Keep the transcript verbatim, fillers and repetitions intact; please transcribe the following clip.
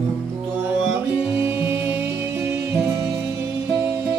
Junto a mí.